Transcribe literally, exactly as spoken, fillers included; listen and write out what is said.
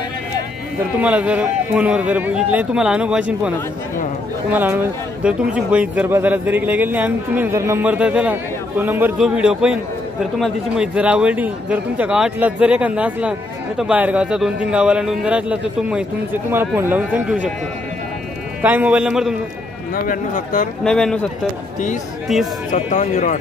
जर तुम्हाला जर फोनवर जर इकले, तुम्हाला अनुभव असेल फोनाचा, तुम्हाला अनुभव, जर तुमची म्हैस जर बाजारात जर इकल्या गेली नाही, आम्ही तुम्ही जर नंबर जर दिला, तो नंबर जो व्हिडिओ पाहिन, जर तुम्हाला तिची म्हैस जर आवडली, जर तुमच्या गावातलाच जर एखादा असला, नाही तर बाहेर गावचा दोन तीन गावाला नेऊन जर असला, तर तो म्हैस तुमचे तुम्हाला फोन लावून पण घेऊ शकतो. काय मोबाईल नंबर तुमचा? नव्याण्णव सत्तर. नव्याण्णव सत्तर. तीस. तीस. सत्तावन्न झिरो आठ.